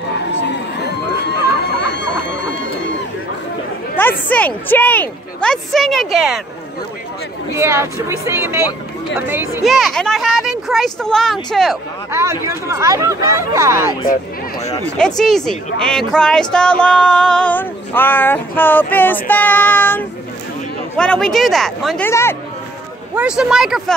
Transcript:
Let's sing. Jane, let's sing again. Yeah, should we sing Amazing? Yeah, and I have In Christ Alone, too. Oh, you're the one. I don't know that. It's easy. In Christ alone, our hope is found. Why don't we do that? Want to do that? Where's the microphone?